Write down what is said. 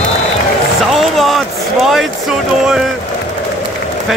Sauber 2:0.